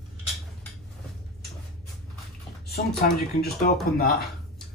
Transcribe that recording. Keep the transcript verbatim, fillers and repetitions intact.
Sometimes you can just open that.